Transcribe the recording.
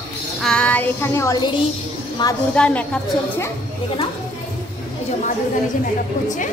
আর এখানে অলরেডি মা দুর্গার মেকআপ চলছে, দেখে নাও, এই যে মা দুর্গা নিজে মেকআপ করছে।